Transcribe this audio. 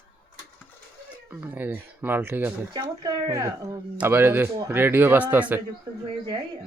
এই যে মাল ঠিক আছে। চমৎকার আবার এই যে রেডিও বাজতে আছে। যুক্ত হয়ে যাই।